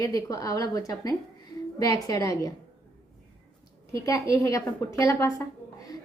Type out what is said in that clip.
دیکھو، آہ والا بچ اپنے بیک سائیڈ آ گیا، ٹھیک ہے۔ ایہہ ہیگا اپنا پٹھے والا پاسا۔